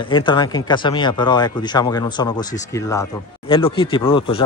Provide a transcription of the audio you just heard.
Entrano anche in casa mia, però ecco, diciamo che non sono così skillato. Hello Kitty prodotto già.